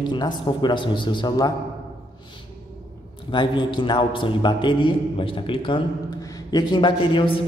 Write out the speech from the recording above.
Aqui nas configurações do seu celular, vai vir aqui na opção de bateria, vai estar clicando, e aqui em bateria você